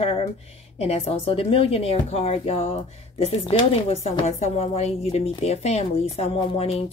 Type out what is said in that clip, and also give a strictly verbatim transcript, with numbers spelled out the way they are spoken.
And that's also the millionaire card, y'all. This is building with someone, someone wanting you to meet their family, someone wanting